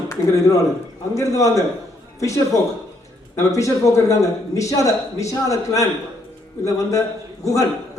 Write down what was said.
என்கிற எதிராளர். அங்கிருந்து வாங்க ஃபிஷர் ஃபோக், நம்ம ஃபிஷர் ஃபோக் இருக்காங்க. நிஷாத கிளான் இல்லை வந்த குகன்.